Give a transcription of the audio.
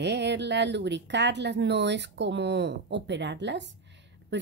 Lubricarlas, no es como operarlas. Pues.